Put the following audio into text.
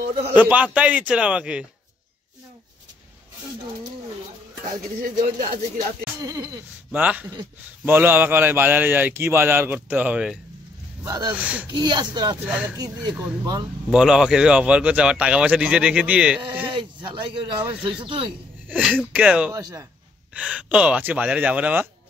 তো পাত্তাই দিচ্ছে না আমাকে। মা বলো আমাকে, আমি বাজারে যাই, কি বাজার করতে হবে? কি আছে তোর? বাজার কি দিয়ে করবি বল? বলো আমাকে অফার করছে, আমার টাকা পয়সা নিজে রেখে দিয়ে। কেন? ও আজকে বাজারে যাবো না মা?